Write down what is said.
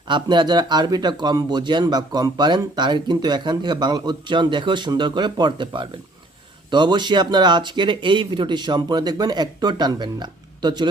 আপনারা যারা আরবিটা কম বোঝেন বা কম পারেন তারা কিন্তু এখান থেকে বাংলা উচ্চারণ দেখেও সুন্দর করে পড়তে পারবেন। তো অবশ্যই আপনারা আজকের এই ভিডিওটি সম্পূর্ণ দেখবেন, একটু টানবেন না। তো চলুন।